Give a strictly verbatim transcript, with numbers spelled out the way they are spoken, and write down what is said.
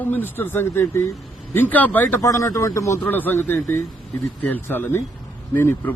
Minister సంగతి ఏంటి? ఇంకా బయటపడనటువంటి మంత్రుల సంగతి ఏంటి? ఇది తేల్చాలని నేను ఈ ప్రభుత్వం.